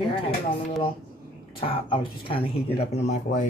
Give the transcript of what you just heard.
Here I have it on the little top. I was just kind of heating it up in the microwave.